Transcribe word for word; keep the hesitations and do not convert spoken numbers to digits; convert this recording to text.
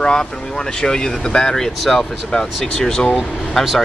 Off, and we want to show you that the battery itself is about six years old. I'm sorry.